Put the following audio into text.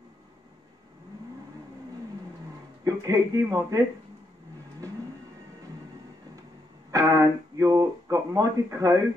Your KD modded, and you've got modded clothes.